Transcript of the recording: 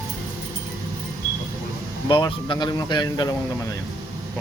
Bawas, tanggalin mo na kaya yung dalawang laman na yun.